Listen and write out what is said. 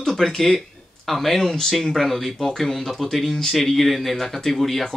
Tutto perché a me non sembrano dei Pokémon da poter inserire nella categoria.